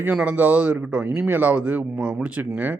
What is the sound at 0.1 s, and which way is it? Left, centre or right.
Speech, centre.